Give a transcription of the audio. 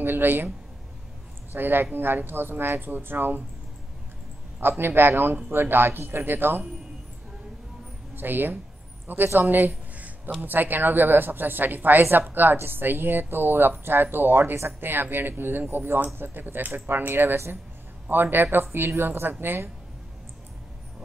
मिल रही है, सही लाइटिंग आ रही। थोड़ा सा मैं सोच रहा हूँ अपने बैकग्राउंड को पूरा डार्क ही कर देता हूँ, सही है। ओके, सो हमने तो हम सही कैमरा भी अब सबसे सर्टिफाइज आपका हर चीज़ सही है, तो आप चाहे तो और दे सकते हैं। आप ऑक्लूजन को भी ऑन कर सकते हैं, कुछ इफेक्ट पड़ नहीं रहा है वैसे। और depth of field भी ऑन कर सकते हैं।